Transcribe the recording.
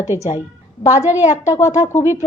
চাই। বাজারে একটা কথা খুবই।